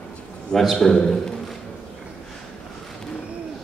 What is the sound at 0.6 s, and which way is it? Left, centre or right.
Speech, centre.